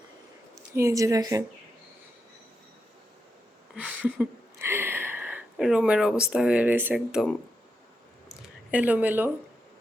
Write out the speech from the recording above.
এই যে দেখেন রুমের অবস্থা হয়ে রয়েছে একদম এলোমেলো।